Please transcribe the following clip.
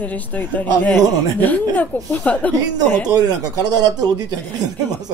る人いたりで、編み物ね。なんだここはと思って。インドのトイレなんか体洗ってるおじいちゃんいたけどね。まさ。